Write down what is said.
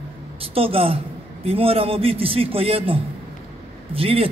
Stoga mi moramo biti svi ko jedno, živjeti.